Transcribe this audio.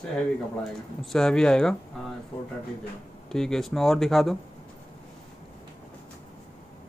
Heavy कपड़ा आएगा। उससे हैवी आएगा। हाँ, 430 देगा। ठीक है, इसमें और दिखा दो।